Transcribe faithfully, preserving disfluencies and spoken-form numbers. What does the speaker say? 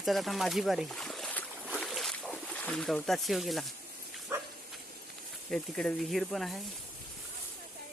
चला, आता माझी बारी. गवतात शिव गेला. हे तिकडे विहीर पण आहे.